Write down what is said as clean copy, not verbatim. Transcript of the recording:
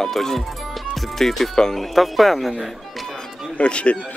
Точно. Ти впевнений? Та впевнений. Окей.